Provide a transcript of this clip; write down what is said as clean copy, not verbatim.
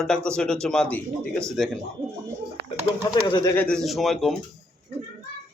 ডাকতেছে, এটা হচ্ছে মাদি, ঠিক আছে? দেখেন একদম কাছে কাছে দেখাইতেছি, সময় কম।